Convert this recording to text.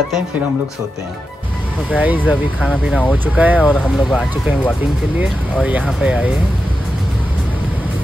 हैं, फिर हम लोग सोते हैं। तो गाइस अभी खाना पीना हो चुका है और हम लोग आ चुके हैं वॉकिंग के लिए और यहाँ पे आए हैं।